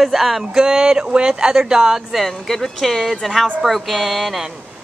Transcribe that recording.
Was good with other dogs and good with kids and housebroken and